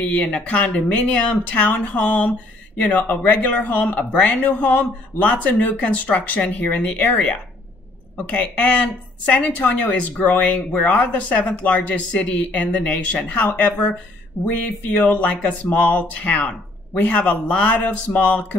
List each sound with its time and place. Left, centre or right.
0.0 s speech: left
14.9 s speech: left